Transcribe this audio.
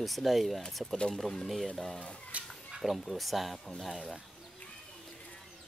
សួស្តីបាទសុខដុមរមនាដល់ក្រុមគ្រួសារផងដែរបាទ។